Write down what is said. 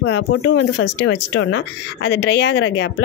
பொட்டும் வந்து ஃபஸ்ட்டே வச்சிட்டோன்னா அது ட்ரை ஆகிற கேப்பில்.